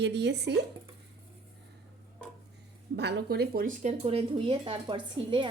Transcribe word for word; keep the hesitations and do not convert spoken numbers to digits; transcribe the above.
দিয়ে দিয়েছি। ভালো করে পরিষ্কার করে ধুয়ে তারপর ছিলে।